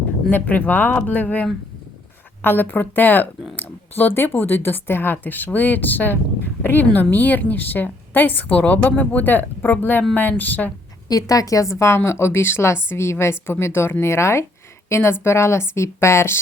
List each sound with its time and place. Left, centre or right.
0.3 s a woman's voice: centre
11.1 s a woman's voice: left